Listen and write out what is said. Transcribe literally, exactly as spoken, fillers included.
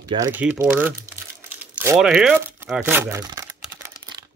Gotta keep order. Order here. All right, come on, guys.